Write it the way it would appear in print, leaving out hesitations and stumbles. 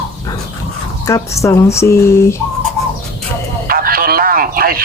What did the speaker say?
กับ24 ครับส่วนล่างให้